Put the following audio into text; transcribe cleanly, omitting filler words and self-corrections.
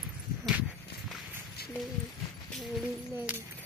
Đi lên.